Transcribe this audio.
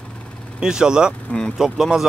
İnşallah toplama